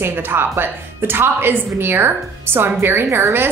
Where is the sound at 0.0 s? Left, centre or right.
Right.